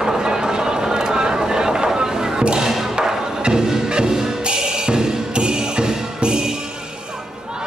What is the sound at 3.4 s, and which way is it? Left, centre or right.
Music, right.